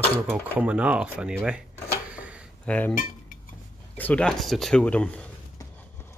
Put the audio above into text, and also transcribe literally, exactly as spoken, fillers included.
Not gonna go coming off anyway. Um, so that's the two of them.